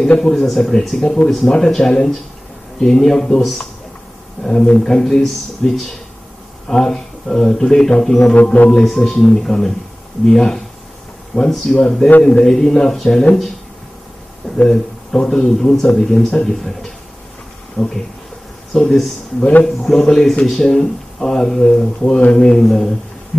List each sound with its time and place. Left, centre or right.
0.2 s speech: centre
14.4 s a sound: left
15.1 s speech: centre